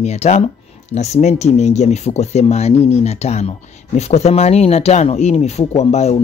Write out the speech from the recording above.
500 na simenti imeingia mifuko 85. Mifuko 85 hii ni mifuko ambayo.